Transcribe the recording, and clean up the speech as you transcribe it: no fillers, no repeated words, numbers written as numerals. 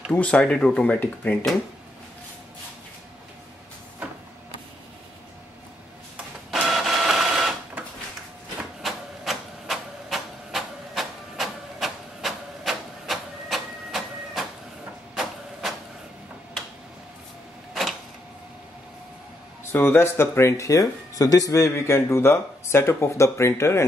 Two-sided automatic printing. So that's the print here. So this way we can do the setup of the printer and